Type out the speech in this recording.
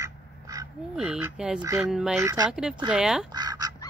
Hey, you guys have been mighty talkative today, huh?